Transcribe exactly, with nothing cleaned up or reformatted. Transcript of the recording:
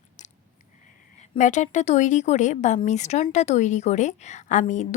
ব্যাটারটা তৈরি করে বা মিশ্রণটা তৈরি করে আমি।